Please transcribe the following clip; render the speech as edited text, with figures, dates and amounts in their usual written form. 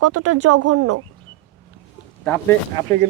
কতটা জঘন্য। তা আপনি আপনি।